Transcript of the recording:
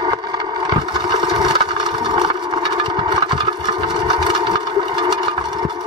(no speech)